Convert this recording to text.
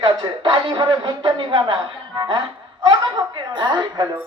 আছে। তালি পরে ভিক্ষা নিবা না। হ্যাঁ। ও গো ফকির। হ্যাঁ? হ্যালো।